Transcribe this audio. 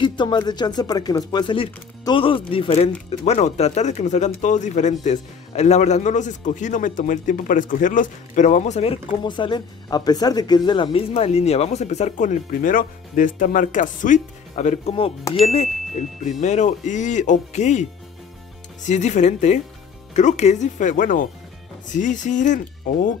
Más de chance para que nos pueda salir todos diferentes. Bueno, tratar de que nos salgan todos diferentes. La verdad no los escogí, no me tomé el tiempo para escogerlos, pero vamos a ver cómo salen a pesar de que es de la misma línea. Vamos a empezar con el primero de esta marca Sweet. A ver cómo viene el primero y ok. Sí es diferente, ¿eh? Creo que es diferente. Bueno, sí, miren. Ok.